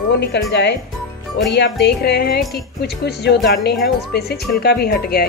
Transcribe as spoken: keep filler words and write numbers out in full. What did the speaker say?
वो निकल जाए। और ये आप देख रहे हैं कि कुछ कुछ जो दाने हैं उस पे से छिलका भी हट गया है।